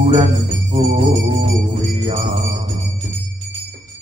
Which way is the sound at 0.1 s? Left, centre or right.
Right.